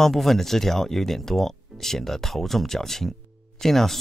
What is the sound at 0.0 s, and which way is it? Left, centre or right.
Speech, centre.